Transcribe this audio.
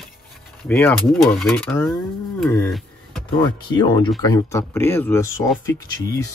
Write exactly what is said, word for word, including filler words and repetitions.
Vem a rua, vem... Ah, então aqui onde o carrinho tá preso é só fictício.